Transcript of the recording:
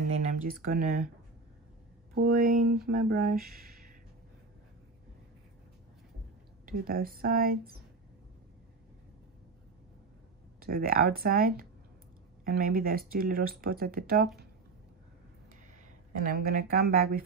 And then I'm just gonna point my brush to those sides, to the outside, and maybe those two little spots at the top. And I'm gonna come back with